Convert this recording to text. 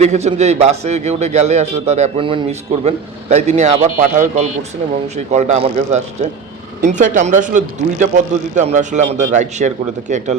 দেখেছেন যে এই বাসে কেউ গেলে আসলে তার অ্যাপয়েন্টমেন্ট মিস করবেন, তাই তিনি আবার পাঠাওয়ে কল করছেন এবং সেই কলটা আমার কাছে আসছে। ইনফ্যাক্ট আমরা আসলে দুইটা পদ্ধতিতে আমরা আসলে আমাদের রাইড শেয়ার করে থাকি। একটা।